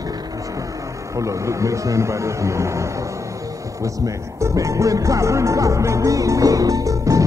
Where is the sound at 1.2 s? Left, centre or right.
Right.